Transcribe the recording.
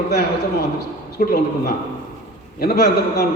ஒருத்தன் அவசரமாக வந்து ஸ்கூட்டில் வந்துட்டு இருந்தான். என்னப்பா இந்த பக்கம்?